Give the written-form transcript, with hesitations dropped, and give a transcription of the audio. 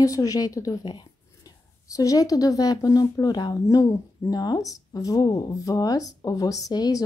O sujeito do verbo. Sujeito do verbo no plural: nous, nós, vous, vós, ou vocês.